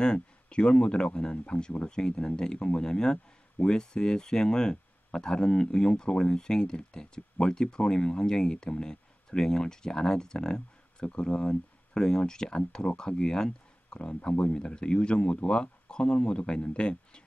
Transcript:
Dual mode라고 하는 방식으로 수행이 되는데 이건 뭐냐면 OS의 수행을 다른 응용 프로그램이 수행이 될 때, 즉 멀티 프로그래밍 환경이기 때문에 서로 영향을 주지 않아야 되잖아요. 그래서 그런 서로 영향을 주지 않도록 하기 위한 그런 방법입니다. 그래서 user mode와 kernel mode가 있는데.